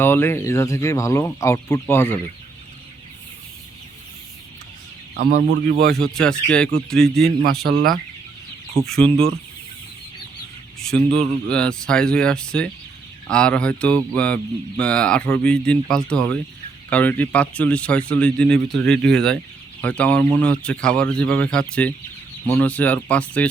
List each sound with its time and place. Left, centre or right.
0.0 s speech: centre
5.1 s speech: right
6.0 s speech: centre
7.2 s speech: right
8.7 s speech: centre
10.8 s speech: centre